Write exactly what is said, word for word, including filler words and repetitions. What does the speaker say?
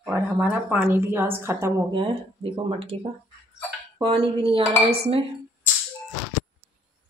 और हमारा पानी भी आज ख़त्म हो गया है। देखो मटके का पानी भी नहीं आ रहा है इसमें।